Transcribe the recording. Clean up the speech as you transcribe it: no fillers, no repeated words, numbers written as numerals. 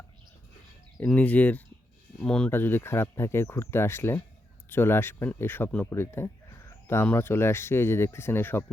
নিজের মনটা যদি খারাপ থাকে ঘুরতে আসলে চলে আসবেন এই স্বপ্নপুরীতে। তো আমরা চলে আসছি, এই যে দেখতেছেন এই স্বপ্ন।